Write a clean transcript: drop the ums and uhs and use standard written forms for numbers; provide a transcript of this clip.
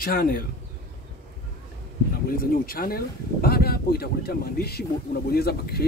Channel. Unabonyeza new channel. Baada hapo itakuletea maandishi, unabonyeza.